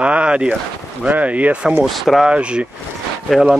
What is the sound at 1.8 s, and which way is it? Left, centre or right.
Speech, centre.